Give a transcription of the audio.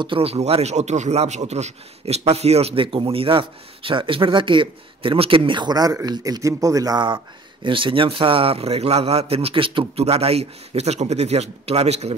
Otros lugares, otros labs, otros espacios de comunidad. O sea, es verdad que tenemos que mejorar el tiempo de la enseñanza reglada, tenemos que estructurar ahí estas competencias claves que